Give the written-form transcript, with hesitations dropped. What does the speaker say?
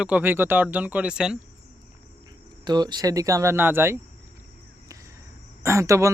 অভিজ্ঞতা অর্জন করেছেন, তো সেদিকে আমরা না যাই। তো।